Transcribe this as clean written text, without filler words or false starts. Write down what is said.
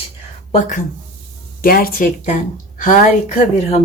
Bakın, gerçekten harika bir hamur.